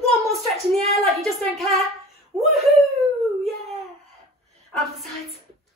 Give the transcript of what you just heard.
One more stretch in the air like you just don't care. Woohoo, yeah. Out to the sides.